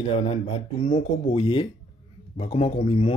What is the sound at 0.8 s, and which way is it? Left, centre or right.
Speech, left.